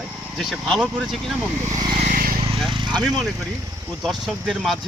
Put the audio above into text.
যে সে ভালো করেছে কিনা মন্দ করেছে। হ্যাঁ, আমি মনে করি ও দর্শকদের মাঝে।